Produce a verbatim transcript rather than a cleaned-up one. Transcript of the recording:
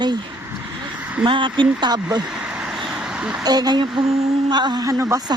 Makintab. Eh, ngayon pong uh, ano, basa.